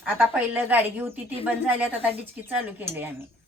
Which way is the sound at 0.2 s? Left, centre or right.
Centre.